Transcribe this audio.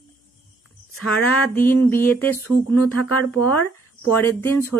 সারা দিন বিয়েতে শুকনো থাকার পর পরের দিন।